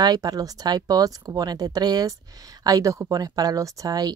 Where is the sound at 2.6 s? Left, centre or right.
Right.